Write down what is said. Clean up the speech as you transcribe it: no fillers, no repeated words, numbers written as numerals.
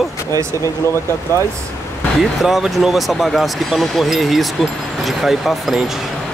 Aí você vem de novo aqui atrás e trava de novo essa bagaça aqui pra não correr risco de cair pra frente.